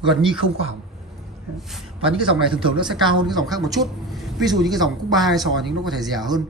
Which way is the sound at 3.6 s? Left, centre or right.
Centre.